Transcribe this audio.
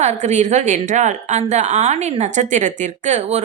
பார்க்கிறீர்கள் என்றால் அந்த ஆணின் நட்சத்திரத்திற்கு ஒரு